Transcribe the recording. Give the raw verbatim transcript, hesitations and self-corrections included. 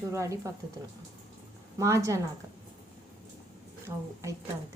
ಚೂರು ಅಡಿ ಪತ್ತುದು ಮಾಜನಾಗ ಅವು ಐತಂತೆ.